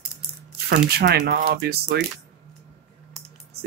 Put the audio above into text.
From China, obviously. It's